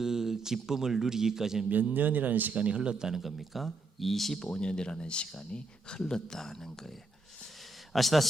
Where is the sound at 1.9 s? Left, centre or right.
Right.